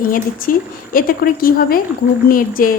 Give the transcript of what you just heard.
ভেঙে দিচ্ছি। এতে করে কি হবে, ঘুগনির যে